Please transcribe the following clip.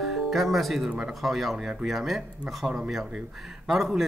Get message ဆိုဒီမှာတစ်ခေါက်ရောက်နေတာတွေ့ရမယ်နှစ်ခေါက်တော့မရောက်သေးဘူး။နောက်တစ်ခုလည်း။